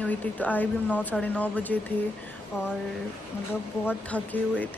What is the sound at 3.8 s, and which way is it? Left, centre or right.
Speech, centre.